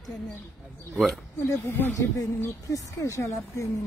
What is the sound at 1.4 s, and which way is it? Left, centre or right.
A woman's voice, left.